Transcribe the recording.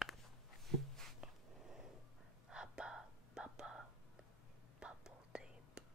Hubba Bubba Bubble Tape.